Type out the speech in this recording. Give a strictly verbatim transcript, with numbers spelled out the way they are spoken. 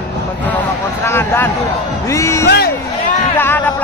Mencoba melakukan serangan dan tidak ada.